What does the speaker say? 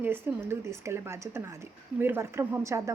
చేసి ముందుకు తీసుకెళ్లే బాధ్యత నాది. మీరు work from home చేద్దాం.